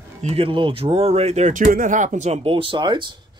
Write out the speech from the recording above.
You get a little drawer right there too, and that happens on both sides.